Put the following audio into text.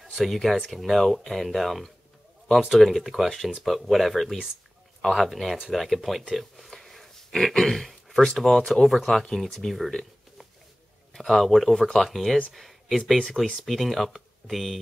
So you guys can know, and, well, I'm still going to get the questions, but whatever, at least I'll have an answer that I can point to. First of all, to overclock, you need to be rooted. What overclocking is, is basically speeding up the